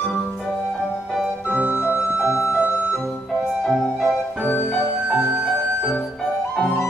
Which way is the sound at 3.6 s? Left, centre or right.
Centre.